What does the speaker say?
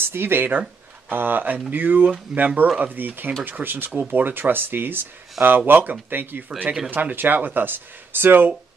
Steve Ader, a new member of the Cambridge Christian School Board of Trustees. Welcome. Thank you for taking the time to chat with us. So,